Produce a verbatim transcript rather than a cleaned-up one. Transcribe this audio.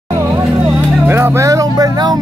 Mira, Pedro, un Bernal.